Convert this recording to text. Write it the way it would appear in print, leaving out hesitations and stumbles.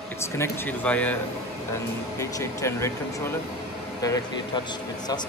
It's connected via an HA10 RAID controller directly attached with SAS